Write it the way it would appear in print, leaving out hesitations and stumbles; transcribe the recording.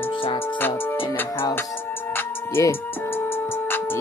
Shots up in the house. Yeah.